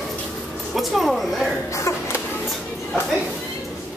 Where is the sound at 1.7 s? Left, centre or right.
Left.